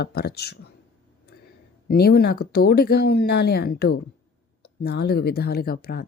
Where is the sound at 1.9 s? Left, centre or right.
Left.